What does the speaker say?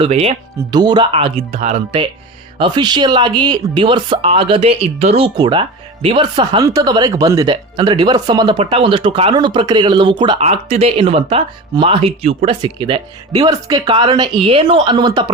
ನಡುವೆಯೇ ದೂರ ಆಗಿದ್ದಾರಂತೆ. ಅಫಿಷಿಯಲ್ ಆಗಿ ಡಿವೋರ್ಸ್ ಆಗದೇ ಇದ್ದರೂ ಕೂಡ ಡಿವೋರ್ಸ್ ಹಂತದವರೆಗೆ ಬಂದಿದೆ. ಅಂದ್ರೆ ಡಿವೋರ್ಸ್ ಸಂಬಂಧಪಟ್ಟ ಒಂದಷ್ಟು ಕಾನೂನು ಪ್ರಕ್ರಿಯೆಗಳೆಲ್ಲವೂ ಕೂಡ ಆಗ್ತಿದೆ ಎನ್ನುವಂತ ಮಾಹಿತಿಯು ಕೂಡ ಸಿಕ್ಕಿದೆ. ಡಿವೋರ್ಸ್ಗೆ ಕಾರಣ ಏನು ಅನ್ನುವಂಥ.